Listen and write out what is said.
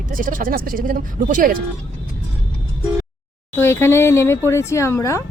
সেটা তো সাজে না, আজকে সেজে একদম রূপসী হয়ে গেছে। তো এখানে নেমে পড়েছি আমরা।